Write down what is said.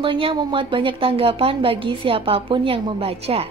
Tentunya memuat banyak tanggapan bagi siapapun yang membaca.